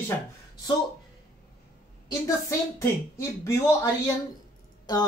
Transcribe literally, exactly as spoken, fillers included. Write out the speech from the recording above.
So in the same thing, if B O R E N.